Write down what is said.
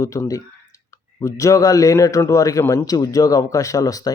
జరుగుతుంది. ఉద్యోగాలు లేనటువంటి వారికి మంచి ఉద్యోగ అవకాశాలు వస్తాయి.